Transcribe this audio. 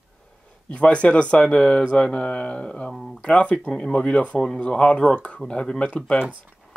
Ich weiß ja, dass seine Grafiken immer wieder von so Hard Rock und Heavy Metal Bands.